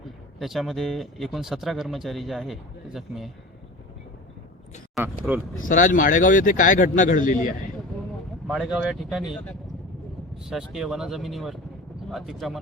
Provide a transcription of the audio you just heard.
त्याच्यामध्ये एकूण 17 कर्मचारी जे आहे ते जखमी आहे. सर, आज माळेगाव येथे काय घटना घडलेली आहे? माळेगाव या ठिकाणी शासकीय वनजमिनीवर अतिक्रमण.